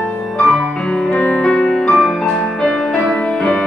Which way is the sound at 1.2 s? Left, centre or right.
Left.